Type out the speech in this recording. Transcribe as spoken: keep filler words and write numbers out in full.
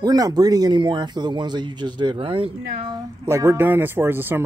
We're not breeding anymore after the ones that you just did, right? No, no. Like, we're done as far as the summer.